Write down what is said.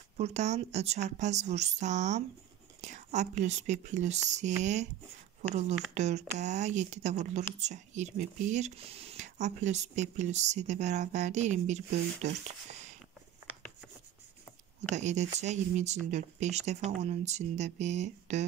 Buradan çarpaz vursam A plus B plus C vurulur 4-ə, 7 də vurulur 3-ə, 21. A plus B plus C də bərabərdir 21 bölü 4. O da edəcək 20 içində 4 5 dəfə, 10-un içində 1 4.